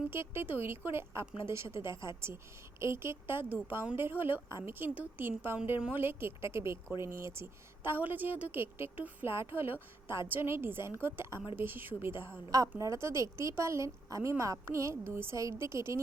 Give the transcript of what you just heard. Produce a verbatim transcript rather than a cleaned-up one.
কেকটাই তৈরি করে আপনাদের সাথে দেখাচ্ছি। এই কেকটা দু পাউন্ডের হলেও আমি কিন্তু তিন পাউন্ডের মোলে কেকটাকে বেক করে নিয়েছি। তাহলে যেহেতু কেকটা একটু ফ্ল্যাট হলো, তার জন্যই ডিজাইন করতে আমার বেশি সুবিধা হলো। আপনারা তো দেখতেই পারলেন আমি মাপ নিয়ে দুই সাইড দিয়ে কেটে।